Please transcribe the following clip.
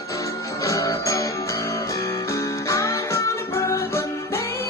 I found a bird one day.